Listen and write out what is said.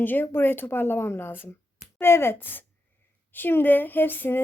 Önce burayı toparlamam lazım. Ve evet. Şimdi hepsini